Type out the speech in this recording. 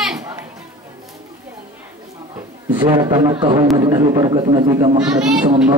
Ziarah Makkah wal Madinah bi barakati Nabi Muhammad sallallahu.